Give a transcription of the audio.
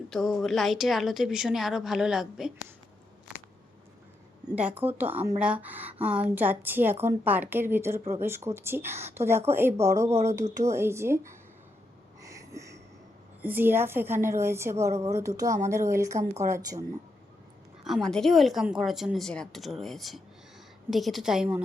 তো লাইটের আলোতে ভীষণই আরও ভালো লাগবে। দেখো তো আমরা যাচ্ছি এখন পার্কের ভিতরে প্রবেশ করছি। তো দেখো এই বড় বড় দুটো এই যে জিরাফ এখানে রয়েছে, বড় বড় দুটো, আমাদের welcome করার জন্য, আমাদেরই welcome করার জন্য জিরাফ দুটো রয়েছে, দেখে তো তাই মনে।